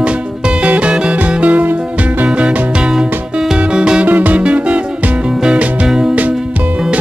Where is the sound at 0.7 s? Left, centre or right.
Right.